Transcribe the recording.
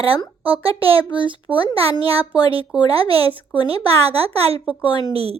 1 table spoon ధనియా పొడి కూడా వేసుకుని బాగా కలుపుకోండి.